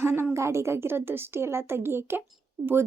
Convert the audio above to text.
ನಮ್ಮ ಗಾಡಿಗಾಗಿರೋ ದೃಷ್ಟಿ ಎಲ್ಲ ತೆಗಿಯೋಕ್ಕೆ.